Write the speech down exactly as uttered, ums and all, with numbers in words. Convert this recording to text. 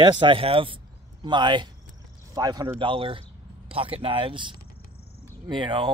Yes, I have my five hundred dollar pocket knives, you know.